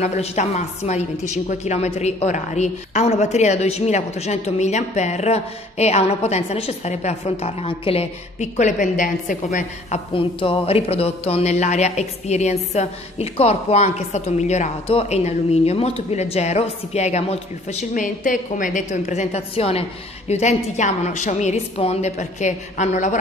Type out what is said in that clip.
Una velocità massima di 25 km orari. Ha una batteria da 12.400 mAh e ha una potenza necessaria per affrontare anche le piccole pendenze, come appunto riprodotto nell'area Experience. Il corpo anche è stato migliorato, è in alluminio, è molto più leggero, si piega molto più facilmente. Come detto in presentazione, gli utenti chiamano Xiaomi risponde perché hanno lavorato.